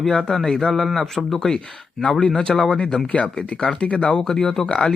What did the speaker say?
આવ્યા હતા અને હીરાલાલના અપશબ્દો કહી નાવડી ન ચલાવવાની ધમકી આપી હતી. કાર્તિકે દાવો કર્યો હતો કે આ